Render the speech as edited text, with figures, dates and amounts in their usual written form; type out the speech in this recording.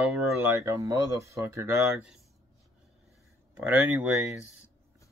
Over like a motherfucker, dog. But anyways,